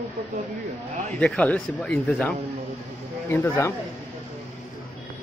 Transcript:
देखल से इंतजाम।